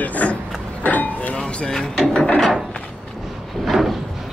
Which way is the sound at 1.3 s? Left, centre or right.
Centre.